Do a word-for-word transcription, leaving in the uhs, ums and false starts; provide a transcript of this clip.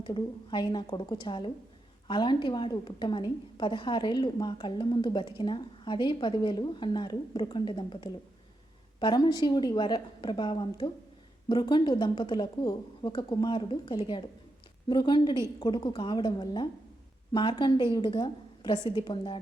అయిన కొడుకు చాలు, అలాంటి వాడు పుట్టమని పదహారేళ్లు మా కళ్ళ ముందు బతికినా అదే పదివేలు అన్నారు మృకండు దంపతులు. పరమశివుడి వర ప్రభావంతో మృకండు దంపతులకు ఒక కుమారుడు కలిగాడు. మృకండుడి కొడుకు కావడం వల్ల మార్కండేయుడిగా ప్రసిద్ధి పొందాడు.